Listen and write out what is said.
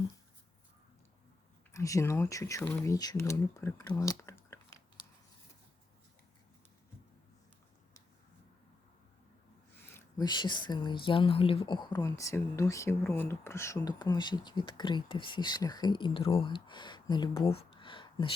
Жіночу, чоловічу долю перекриваю, перекриваю. Вищі сили, янголів-охоронців, духів роду, прошу, допоможіть відкрити всі шляхи і дороги на любов, на